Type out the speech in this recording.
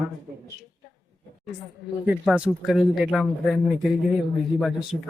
કેટલા શૂટ કર્યું, કેટલા ટ્રેન નીકળી ગઈ, બીજી બાજુ શૂટ.